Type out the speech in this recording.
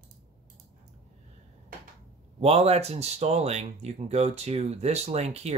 While that's installing, you can go to this link here.